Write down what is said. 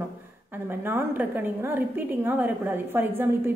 அந்த மாதிரி நான் ரெக்கரிங்னா ரிப்பீட்டிங்காக வரக்கூடாது. ஃபார் எக்ஸாம்பிள் இப்போ.